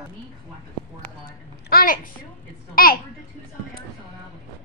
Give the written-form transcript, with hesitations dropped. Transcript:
Onyx. A.